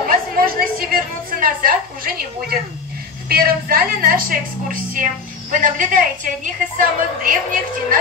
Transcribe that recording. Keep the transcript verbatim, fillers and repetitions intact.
Возможности вернуться назад уже не будет. В первом зале нашей экскурсии вы наблюдаете одних из самых древних династий.